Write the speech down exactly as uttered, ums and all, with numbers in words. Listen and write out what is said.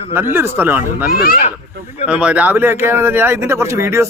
നല്ലൊരു സ്ഥലമാണ്, നല്ലൊരു സ്ഥലം. അത് രാവിലെയൊക്കെ ഞാൻ ഇതിന്റെ കുറച്ച് വീഡിയോസ്.